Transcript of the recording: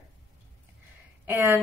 And